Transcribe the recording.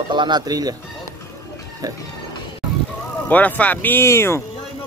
Lá na trilha. Bora, Fabinho!